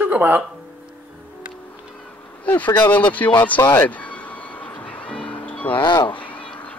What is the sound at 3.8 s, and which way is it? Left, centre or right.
Music, left.